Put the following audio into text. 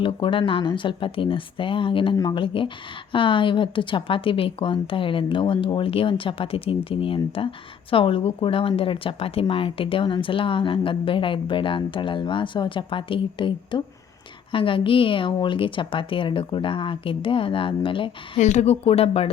ಕೂಡ ನಾನೊಂದು ಸ್ವಲ್ಪ ತಿನ್ನಿಸ್ದೆ. ಹಾಗೆ ನನ್ನ ಮಗಳಿಗೆ ಇವತ್ತು ಚಪಾತಿ ಬೇಕು ಅಂತ ಹೇಳಿದ್ಲು. ಒಂದು ಹೋಳಿಗೆ ಒಂದು ಚಪಾತಿ ತಿಂತೀನಿ ಅಂತ. ಸೊ ಅವಳಿಗೂ ಕೂಡ ಒಂದೆರಡು ಚಪಾತಿ ಮಾಡಿಟ್ಟಿದ್ದೆ. ಒಂದೊಂದು ಸಲ ನಂಗೆ ಅದು ಬೇಡ ಇದು ಬೇಡ ಅಂತಾಳಲ್ವ, ಸೊ ಚಪಾತಿ ಹಿಟ್ಟು ಇತ್ತು, ಹಾಗಾಗಿ ಹೋಳಿಗೆ ಚಪಾತಿ ಎರಡು ಕೂಡ ಹಾಕಿದ್ದೆ. ಅದಾದಮೇಲೆ ಎಲ್ರಿಗೂ ಕೂಡ.